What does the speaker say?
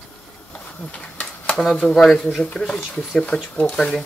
Понадувались уже крышечки, все почпокали.